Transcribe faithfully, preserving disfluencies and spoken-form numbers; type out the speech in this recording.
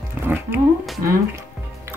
Mm. Mm.